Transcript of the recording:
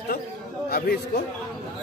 तो अभी इसको।